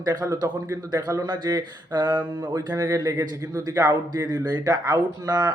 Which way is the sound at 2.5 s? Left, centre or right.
Right.